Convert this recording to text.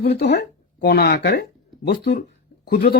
প্রতিফলিত হয়? কণা আকারে। বস্তুর ক্ষুদ্রতম।